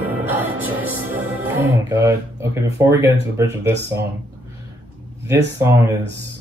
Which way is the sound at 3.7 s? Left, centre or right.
Right.